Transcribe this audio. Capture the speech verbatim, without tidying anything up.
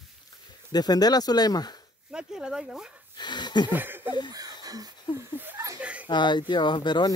Defendela, Zuleima. No, que la doy, ¿no? Ay, Dios, Verónica.